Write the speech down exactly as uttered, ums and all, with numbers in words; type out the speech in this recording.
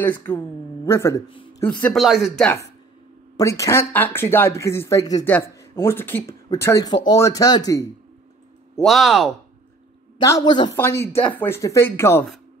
Griffin, who symbolizes death. But he can't actually die because he's faked his death and wants to keep returning for all eternity. Wow. That was a funny death wish to think of.